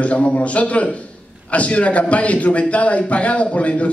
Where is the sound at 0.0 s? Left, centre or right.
Left.